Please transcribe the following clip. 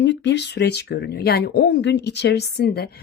Günlük bir süreç görünüyor. Yani 10 gün içerisinde.